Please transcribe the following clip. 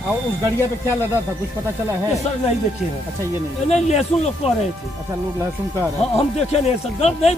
और उस गाड़िया पे क्या लदा था, कुछ पता चला है? सर नहीं देखे हैं। अच्छा, ये नहीं, नहीं, लहसुन लोग कह रहे थे। अच्छा, लोग लहसुन कह रहे हैं। हम देखे नहीं सर, गलत नहीं।